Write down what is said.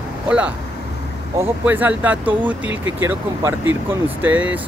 Hola, ojo pues al dato útil que quiero compartir con ustedes.